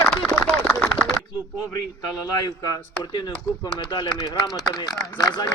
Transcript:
Клуб «Обрій» та Лалаївка спортивним кубком, медалями і грамотами за.